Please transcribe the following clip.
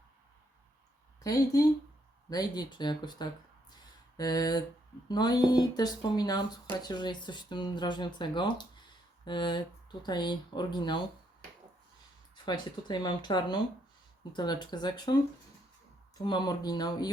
Katie? Lady, czy jakoś tak. No i też wspominałam, słuchajcie, że jest coś w tym drażniącego. Tutaj oryginał. Słuchajcie, tutaj mam czarną buteleczkę z Action. Tu mam oryginał. I